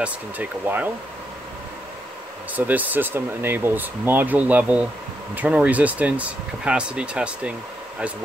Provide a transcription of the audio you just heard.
Tests can take a while. So this system enables module level internal resistance, capacity testing, as